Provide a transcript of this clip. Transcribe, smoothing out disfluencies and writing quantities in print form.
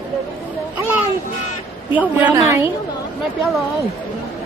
อร่อยเปรี้ยว เปรี้ยวไหม ไม่เปรี้ยวเลย